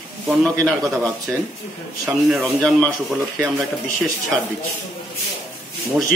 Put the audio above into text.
পণ্য কেনার কথা ভাবছেন, সামনে রমজান মাস উপলক্ষে আমরা একটা বিশেষ ছাড় দিচ্ছি। মসজিদ।